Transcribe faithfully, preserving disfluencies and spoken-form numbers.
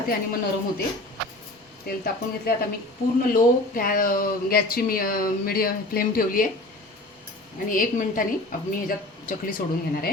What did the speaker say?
आणि मग नरम होते. तेल तापून घेतले. आता मी पूर्ण लो गॅ गॅसची मी मिडियम फ्लेम ठेवली आहे आणि एक मिनिटांनी मी ह्याच्यात चकली सोडून घेणार आहे.